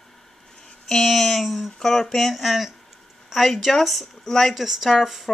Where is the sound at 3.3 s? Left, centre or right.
Centre.